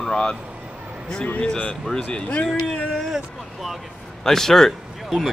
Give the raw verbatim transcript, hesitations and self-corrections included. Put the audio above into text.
Rod. See where he's at. Where is he at? You see him? There he is. Nice shirt.